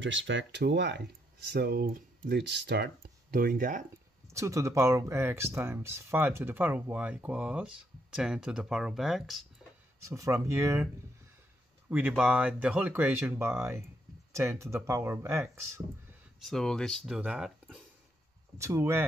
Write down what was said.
Respect to y. So let's start doing that. 2 to the power of x times 5 to the power of y equals 10 to the power of x. So from here, we divide the whole equation by 10 to the power of x. So let's do that. 2x.